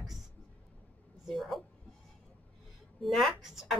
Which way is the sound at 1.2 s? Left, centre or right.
Centre.